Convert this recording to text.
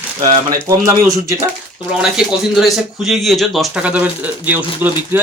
মানে কম দামি ওষুধ, যেটা তোমরা অনেকে কদিন ধরে এসে খুঁজে গিয়েছো, 10 টাকা দামের যে ওষুধগুলো বিক্রি হয়।